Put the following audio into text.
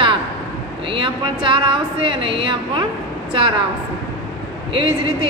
4. તો અહીંયા પણ 4 આવશે અને અહીંયા પણ 4 આવશે. એવી જ રીતે.